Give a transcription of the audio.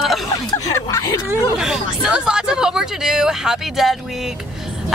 Still has lots of homework to do. Happy Dead Week.